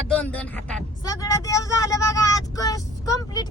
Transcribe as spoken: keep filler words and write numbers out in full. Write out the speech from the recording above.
दोन दोन हातात. सगळं देव झालं बघा आज कम्प्लीट.